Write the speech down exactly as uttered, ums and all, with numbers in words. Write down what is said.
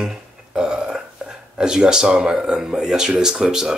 Uh, as you guys saw in my, in my yesterday's clips, uh,